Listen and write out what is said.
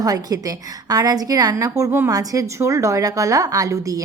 হয় খেতে। আর আজকে রান্না করব মাছের ঝোল ডয়রা কলা আলু দিয়ে।